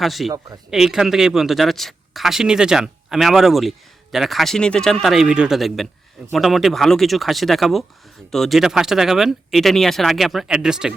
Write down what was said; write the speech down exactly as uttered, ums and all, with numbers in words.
খাসি। সব খাসি। এইখান থেকে এই পর্যন্ত যারা ছ- খাসি নিতে চান, আমি আবারও বলি, যারা খাসি নিতে চান তারা এই ভিডিওটা দেখবেন। মোটামুটি ভালো কিছু খাসি দেখাবো। তো যেটা ফার্স্টে দেখাবেন, এটা নিয়ে আসার আগে আপনার অ্যাড্রেসটা।